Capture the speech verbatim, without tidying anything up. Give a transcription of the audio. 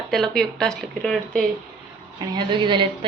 त्याला एकटं असलं की रडते. आणि ह्या दोघी झाल्या.